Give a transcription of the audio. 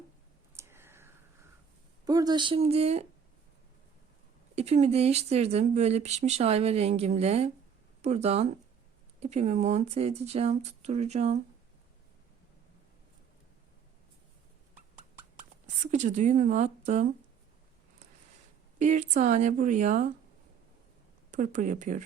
Burada şimdi ipimi değiştirdim. Böyle pişmiş ayva rengimle buradan ipimi monte edeceğim, tutturacağım. Sıkıca düğümümü attım. Bir tane buraya pırpır yapıyorum.